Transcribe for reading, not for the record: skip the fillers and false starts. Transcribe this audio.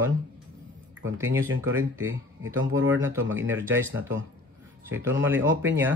Continuous yung kuryente. Itong forward na to, mag-energize na to. So ito normally open niya.